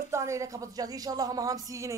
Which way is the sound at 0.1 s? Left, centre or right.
Centre.